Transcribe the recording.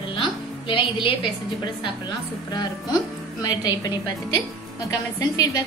இல்லைன்னா இதுலேயே பிசைஞ்சு கூட சாப்பிடலாம். சூப்பராக இருக்கும். இந்த மாதிரி ட்ரை பண்ணி பார்த்துட்டு உங்கள் comments and feedback.